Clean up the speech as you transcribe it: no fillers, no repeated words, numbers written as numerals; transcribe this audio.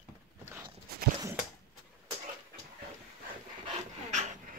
Okay.